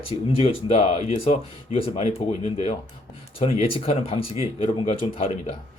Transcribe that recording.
같이 움직여준다. 이래서 이것을 많이 보고 있는데요. 저는 예측하는 방식이 여러분과 좀 다릅니다.